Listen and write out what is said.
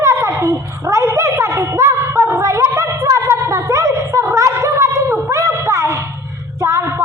साठी, रयतेसाठीच ना? पण रयतच वाचत नसेल तर राज्य वाचून उपयोग काय? चार.